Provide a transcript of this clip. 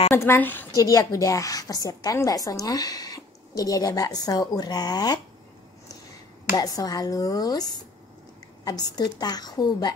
Teman-teman, jadi aku udah persiapkan baksonya. Jadi ada bakso urat, bakso halus, habis itu tahu.